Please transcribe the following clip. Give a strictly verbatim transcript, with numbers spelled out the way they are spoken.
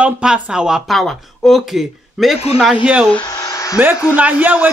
Don pass our power. Okay, make una hear o, make una hear.